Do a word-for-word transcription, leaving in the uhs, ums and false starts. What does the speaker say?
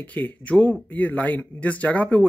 देखिए जो ये लाइन जिस जगह पे वो।